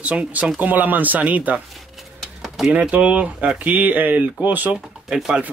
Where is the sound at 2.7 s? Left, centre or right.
Right.